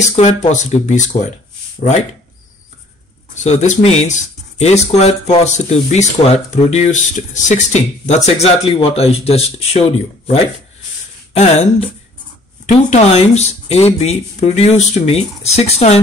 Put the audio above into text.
Squared positive b squared, right? So this means a squared positive b squared produced 16. That's exactly what I just showed you, right? And 2 times AB produced me 6 times.